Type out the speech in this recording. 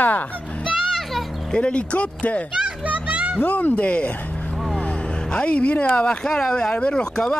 El helicóptero. ¿Dónde? Ahí viene a bajar a ver los caballos.